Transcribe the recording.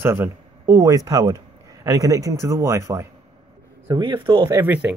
7, always powered and connecting to the Wi-Fi. So we have thought of everything.